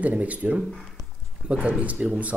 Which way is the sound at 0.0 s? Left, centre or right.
Right.